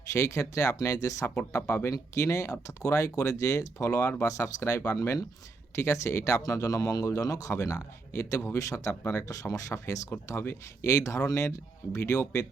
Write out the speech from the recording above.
সেই ক্ষেত্রে আপনি যে সাপোর্টটা পাবেন কিনে, অর্থাৎ ক্রয় করে যে ফলোয়ার বা সাবস্ক্রাইব আনবেন, ঠিক আছে, এটা আপনার জন্য মঙ্গলজনক হবে না। এতে ভবিষ্যতে আপনার একটা সমস্যা ফেস করতে হবে। এই ধরনের ভিডিও পেতে।